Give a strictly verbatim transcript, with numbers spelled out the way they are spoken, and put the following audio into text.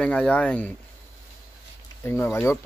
Allá en, en Nueva York.